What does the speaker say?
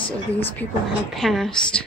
So these people have passed.